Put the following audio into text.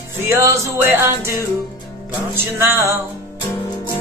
Feels the way I do about you now.